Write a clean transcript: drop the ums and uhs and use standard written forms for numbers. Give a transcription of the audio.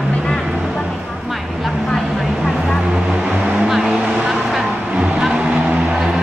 ไหมน่ะพูดว่าไงคะ ไหมรักฉันไหม ฉันรัก ไหมรักฉันรักอะไรนะ